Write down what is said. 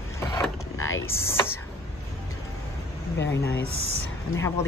Nice. Very nice. And they have all